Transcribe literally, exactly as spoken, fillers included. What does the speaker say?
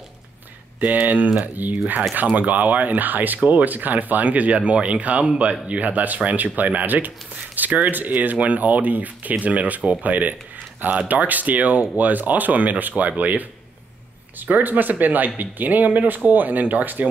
Then you had Kamigawa in high school, which is kind of fun because you had more income, but you had less friends who played Magic. Scourge is when all the kids in middle school played it. Uh, Darksteel was also in middle school, I believe. Scourge must have been like beginning of middle school, and then Darksteel